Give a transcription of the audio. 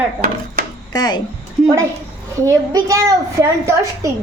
তাই? ওটা হেভি কেন, ফ্যান্টাস্টিক।